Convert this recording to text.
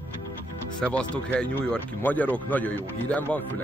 Szevasztok, hely New Yorki magyarok, nagyon jó hírem van, főleg.